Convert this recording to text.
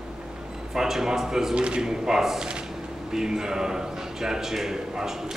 Facem astăzi ultimul pas din ceea ce aș putea.